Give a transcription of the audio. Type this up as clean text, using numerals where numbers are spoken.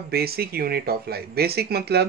Basic unit of life. Basic मतलब।